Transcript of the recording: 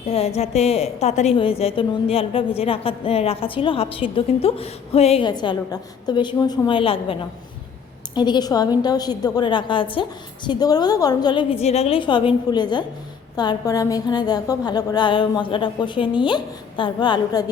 যাতে তাড়াতাড়ি হয়ে যায়। তো নুন দিয়ে আলুটা ভেজে রাখা রাখা ছিল, হাফ সিদ্ধ কিন্তু হয়ে গেছে আলুটা, তো বেশিক্ষণ সময় লাগবে না। এদিকে সয়াবিনটাও সিদ্ধ করে রাখা আছে, সিদ্ধ করে বলতে গরম জলে ভিজিয়ে রাখলেই সয়াবিন ফুলে যায়। তারপর আমি এখানে দেখো ভালো করে মশলাটা কষিয়ে নিয়ে তারপর আলুটা।